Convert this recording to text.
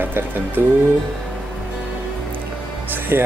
Tertentu. Saya